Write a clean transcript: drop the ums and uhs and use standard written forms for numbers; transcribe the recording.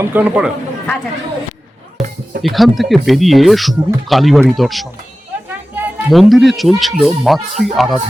আচ্ছা। এখান থেকে বেরিয়ে শুরু কালীবাড়ি দর্শন। মন্দিরে চলছিল মাতৃ আরাধনা।